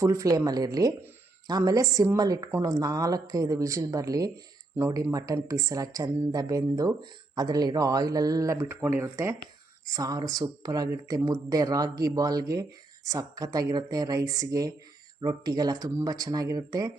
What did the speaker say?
Full ಫ್ಲೇಮಲ್ಲಿರಲಿ. ಆಮೇಲೆ ಸಿಮ್ಮಲ್ಲಿ ಇಟ್ಕೊಂಡು ಒಂದು 4-5 ವಿಷಿಲ್ ಬರಲಿ. ನೋಡಿ, ಮಟನ್ ಪೀಸೆಲ್ಲ ಚೆಂದ ಬೆಂದು ಅದರಲ್ಲಿರೋ ಆಯಿಲೆಲ್ಲ ಬಿಟ್ಕೊಂಡಿರುತ್ತೆ. ಸಾರು ಸೂಪರಾಗಿರುತ್ತೆ. ಮುದ್ದೆ ರಾಗಿ ಬಾಲ್ಗೆ ಸಖತ್ತಾಗಿರುತ್ತೆ. ರೈಸ್ಗೆ, ರೊಟ್ಟಿಗೆಲ್ಲ ತುಂಬ ಚೆನ್ನಾಗಿರುತ್ತೆ.